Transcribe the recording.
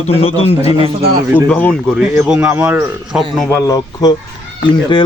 নতুন নতুন জিনিস উদ্ভাবন করি এবং আমার স্বপ্ন বা লক্ষ্য ইন্টেল।